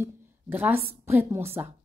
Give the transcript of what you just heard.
Grâce, prête-moi ça.